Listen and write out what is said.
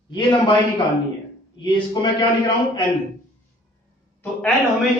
ये लंबाई निकालनी है, ये इसको मैं क्या लिख रहा हूं, L। तो L हमें।